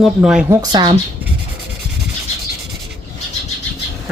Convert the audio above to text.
งบหน่อย 63